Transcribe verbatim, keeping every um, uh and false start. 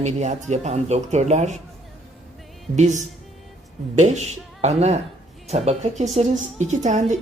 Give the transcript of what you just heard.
Ameliyat yapan doktorlar biz beş ana tabaka keseriz, iki tane de.